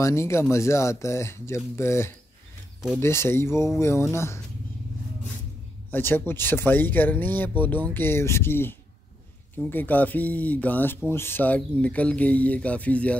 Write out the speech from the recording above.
पानी का मज़ा आता है जब पौधे सही वो हुए हो ना। अच्छा, कुछ सफाई करनी है पौधों के उसकी, क्योंकि काफ़ी घास फूस साथ निकल गई है काफ़ी ज़्यादा।